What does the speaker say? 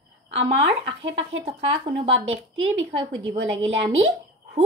আমাৰ আশে পাশে থকা কোনোবা ব্যক্তিৰ বিষয়ে সুধিব লাগিলে আমি হু।